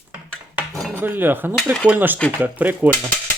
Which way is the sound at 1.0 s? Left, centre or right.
Right.